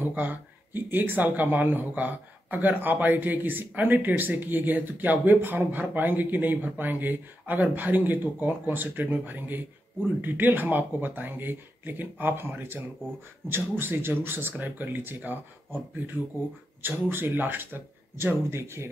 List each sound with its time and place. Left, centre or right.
0.0 s speech: right
16.8 s speech: right